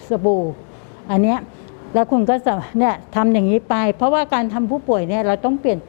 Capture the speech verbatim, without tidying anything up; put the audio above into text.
สบู่ อันเนี้ยแล้วคุณก็จะเนี่ยทำอย่างนี้ไป เพราะว่าการทำผู้ป่วยเนี่ยเราต้องเปลี่ยน